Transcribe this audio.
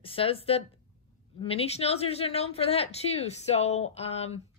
Says that mini schnauzers are known for that too. So,